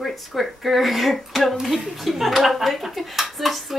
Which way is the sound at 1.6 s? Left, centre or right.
Centre.